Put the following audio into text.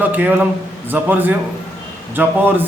కేవలం జపోరిజియా.